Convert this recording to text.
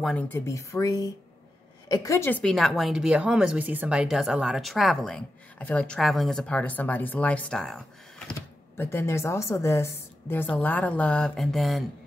Wanting to be free. It could just be not wanting to be at home, as we see somebody does a lot of traveling. I feel like traveling is a part of somebody's lifestyle. But then there's also this, there's a lot of love, and then